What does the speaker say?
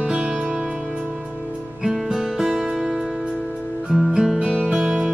(no speech)